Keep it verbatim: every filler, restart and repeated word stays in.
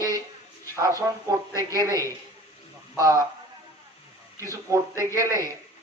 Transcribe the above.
শাসন করতে গেলে বা কিছু করতে গেলে।